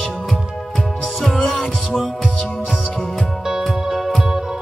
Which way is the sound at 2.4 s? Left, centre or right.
Left.